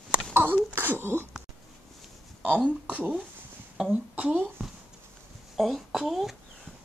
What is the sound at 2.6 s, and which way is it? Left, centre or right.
Speech, right.